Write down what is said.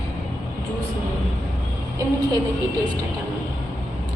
Juice নিই, এমনি খেয়ে দেখি টেস্টটা কেমন।